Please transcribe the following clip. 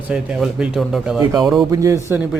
అయితే అవైలబిలిటీ ఉండవు కదా. ఈ కవర్ ఓపెన్ చేస్తాను ఇప్పుడు.